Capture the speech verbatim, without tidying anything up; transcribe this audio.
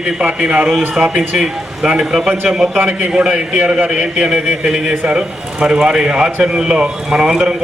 పార్టీని ఆ రోజు స్థాపించి దాన్ని ప్రపంచం మొత్తానికి కూడా ఎన్టీఆర్ గారు ఏంటి అనేది తెలియజేశారు. మరి వారి ఆచరణలో మనమందరం.